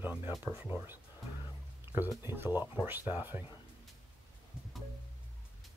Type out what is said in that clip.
On the upper floors because it needs a lot more staffing.